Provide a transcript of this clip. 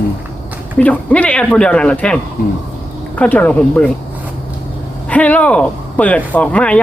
มีแต่แอดผู้เดียวนั่นล่ะแท่ง เขาเจ้าละหุ่มเบิง ไฮโลเปิดออกมา